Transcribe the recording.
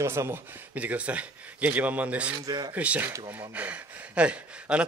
島さんも見てください。元気満々です。クリスチャン。元気満々だよ。はい。あな